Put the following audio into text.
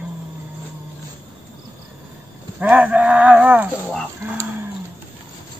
Celaka.